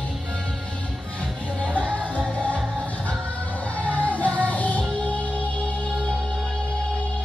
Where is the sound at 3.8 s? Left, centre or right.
Left.